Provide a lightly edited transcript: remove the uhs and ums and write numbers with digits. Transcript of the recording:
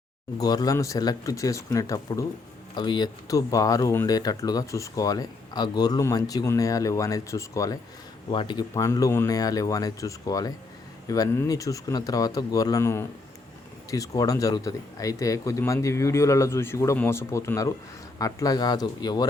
గొర్రెలను సెలెక్ట్ చేసుకునేటప్పుడు అవి ఎత్తు బారు ఉండేటట్లుగా చూసుకోవాలి. ఆ గొర్రెలు మంచిగా ఉన్నాయా లేవా అనేది చూసుకోవాలి. వాటికి పండ్లు ఉన్నాయా లేవా అనేది చూసుకోవాలి. ఇవన్నీ చూసుకున్న తర్వాత గొర్రెలను తీసుకోవడం జరుగుతుంది. అయితే కొద్దిమంది వీడియోలలో చూసి కూడా మోసపోతున్నారు. అట్లా కాదు, ఎవరు.